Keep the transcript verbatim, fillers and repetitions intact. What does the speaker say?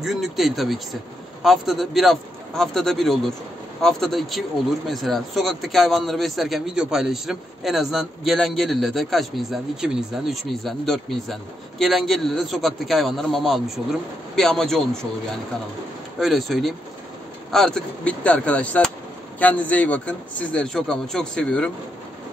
Günlük değil tabii ki. Haftada bir hafta, haftada bir olur. Haftada iki olur mesela. Sokaktaki hayvanları beslerken video paylaşırım. En azından gelen gelirle de kaç bin izlendi? iki bin izlendi, üç bin izlendi, dört bin izlendi. Gelen gelirle de sokaktaki hayvanlara mama almış olurum. Bir amacı olmuş olur yani kanalın. Öyle söyleyeyim. Artık bitti arkadaşlar. Kendinize iyi bakın. Sizleri çok ama çok seviyorum.